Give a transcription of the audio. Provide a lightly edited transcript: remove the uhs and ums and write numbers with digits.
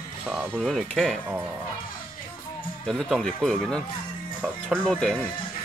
자, 보면 이렇게 연습장도 있고 여기는 다 철로 된.